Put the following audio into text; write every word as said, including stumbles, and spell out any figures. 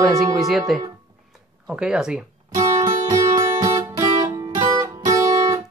En cinco y siete. Ok, así.